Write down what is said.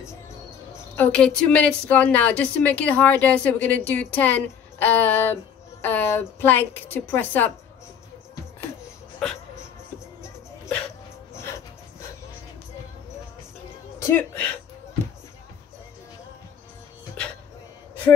Okay, 2 minutes gone now. Just to make it harder, so we're gonna do 10 plank to press up. 2, 3.